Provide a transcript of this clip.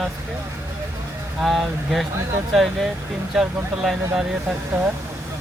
আজকে। আর গ্যাস নিতে চাইলে 3-4 ঘন্টা লাইনে দাঁড়িয়ে থাকতে হয়।